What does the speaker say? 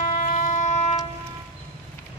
(no speech)